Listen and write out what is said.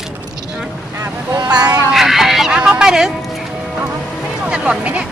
อ่ะกุ้งไป เข้าไปถึง จะหล่นไหมเนี่ย